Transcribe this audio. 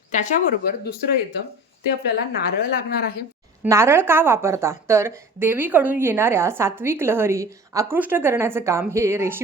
त्याच्याबरोबर दुसरं येतं ते आपल्याला नारळ लागणार आहे. नारळ का वापरता? तर देवीकडून येणाऱ्या सात्विक लहरी आकृष्ट करण्याचं काम हे रेशीम.